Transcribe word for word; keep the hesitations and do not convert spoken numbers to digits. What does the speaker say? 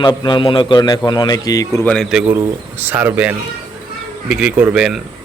আপনার মনে করেন এখন অনেকেই কুরবানিতে গরু ছাড়বেন, বিক্রি করবেন।